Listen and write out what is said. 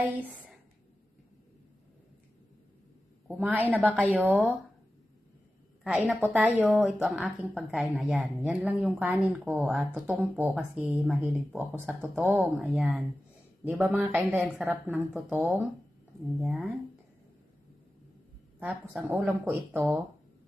Guys! Kumain na ba kayo? Kain na po tayo. Ito ang aking pagkain. Ayan. Yan lang yung kanin ko. Tutong po kasi mahilig po ako sa tutong. Ayan. Di ba mga kainday, ang sarap ng tutong? Ayan. Tapos ang ulam ko ito.